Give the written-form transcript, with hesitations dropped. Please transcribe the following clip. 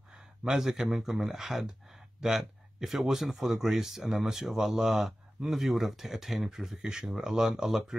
Ma zaka minkum min ahad, that if it wasn't for the grace and the mercy of Allah, none of you would have attained purification. But Allah